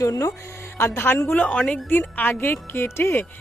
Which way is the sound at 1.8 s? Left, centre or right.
Left.